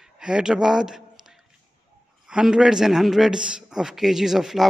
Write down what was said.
Hyderabad. Hundreds and hundreds of kgs of flowers.